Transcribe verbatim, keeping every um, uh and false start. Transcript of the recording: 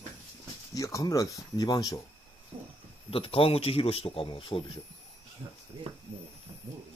いや、カメラにばんでしょ。だって川口博とかもそうでしょ。いや、それもうもろ。